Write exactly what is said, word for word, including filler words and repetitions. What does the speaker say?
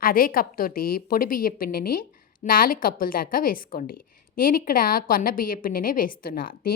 అదే కప్ తోటి పొడి బియ్య పిండిని నాలుగు కప్పుల దాకా వేసుకోండి. నేను ఇక్కడ కొన్న బియ్య పిండినే వేస్తున్నా.